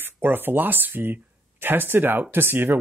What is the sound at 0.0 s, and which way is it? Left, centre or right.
Speech, right.